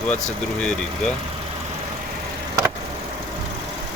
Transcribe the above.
22 рік, да?